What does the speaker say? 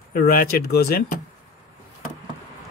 Ratchet goes in.